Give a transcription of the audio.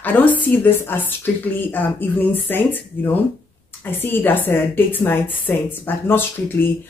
I don't see this as strictly evening scent, you know. I see it as a date night scent, but not strictly.